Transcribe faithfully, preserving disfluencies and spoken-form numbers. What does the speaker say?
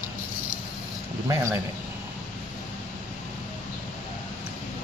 หรือไม่อะไรเนี่ย